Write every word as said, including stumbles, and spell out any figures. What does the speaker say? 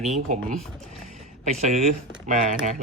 นี้ผม ไปซื้อมานะ